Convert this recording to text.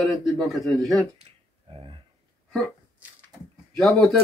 Gerente de banco é trem de gente? É. Já botei.